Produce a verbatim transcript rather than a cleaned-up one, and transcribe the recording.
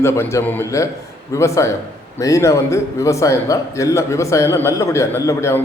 பஞ்சமும் இல்லை. விவசாயம் மெயினாக வந்து விவசாயம் தான். எல்லாம் விவசாயம்லாம் நல்லபடியாக நல்லபடியாக அவங்க.